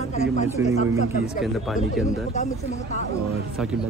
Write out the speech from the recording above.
अभी हमने स्विमिंग विमिंग की इसके अंदर, पानी के अंदर, और साकिब।